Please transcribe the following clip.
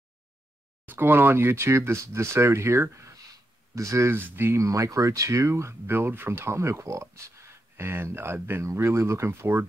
What's going on, YouTube? This is Desode here. This is the Micro 2 build from Tomoquads, and I've been really looking forward